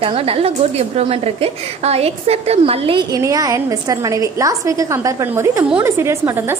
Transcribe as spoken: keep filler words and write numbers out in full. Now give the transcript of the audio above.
நல்ல good improvement இருக்கு. Accept மல்லி, இனியா அண்ட் மிஸ்டர் மனைவி. லாஸ்ட் வீக்கை கம்பேர் பண்ணும்போது இந்த மூணு சீரியல்ஸ் மட்டும் தான்.